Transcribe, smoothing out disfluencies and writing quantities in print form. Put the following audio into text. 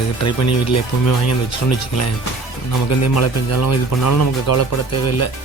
Try பண்ணி வீட்டில் எப்போவுமே வாங்கி வந்து வச்சிட்டோம்னு வச்சுங்களேன், நமக்கு வந்து மழை பெஞ்சாலும் இது பண்ணாலும் நமக்கு கவலைப்பட தேவையில்லை.